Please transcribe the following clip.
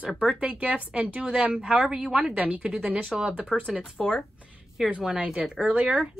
Or birthday gifts and do them however you wanted them. You could do the initial of the person it's for. Here's one I did earlier.